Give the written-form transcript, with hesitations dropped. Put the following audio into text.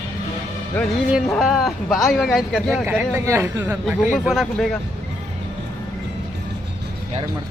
ನೀನೇನ ಬಾ ಇವಾಗ, ಆಯ್ತು, ಕರ್ಕೆ. ಈಗ ಗುಮ್ಮು ಫೋನ್ ಹಾಕು ಬೇಗ. ಯಾರಿಗೆ?